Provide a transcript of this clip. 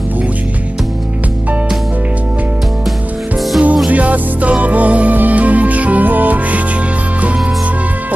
Budzi. Cóż ja z tobą czułości w końcu.